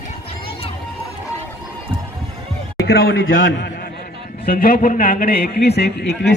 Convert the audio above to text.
દીકરાઓની જાન સંજવાપુરના આંગણે 21/1/21.